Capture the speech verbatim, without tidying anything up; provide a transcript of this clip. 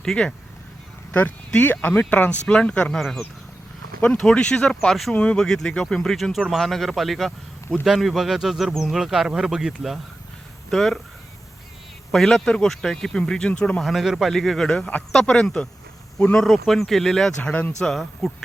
ठीक आहे, तर ती आम्ही ट्रान्सप्लांट करणार आहोत. पण थोडीशी जर पार्श्वभूमी बघितली किंवा पिंपरी चिंचवड महानगरपालिका उद्यान विभागाचा जर भोंगळ कारभार बघितला, तर पहिला तर गोष्ट आहे की पिंपरी चिंचवड महानगरपालिकेकडं आत्तापर्यंत पुनर्रोपण केलेल्या झाडांचा कुठ.